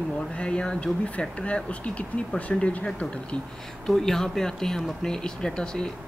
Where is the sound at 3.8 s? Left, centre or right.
Centre.